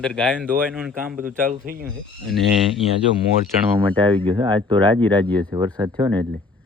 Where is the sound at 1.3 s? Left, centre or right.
Right.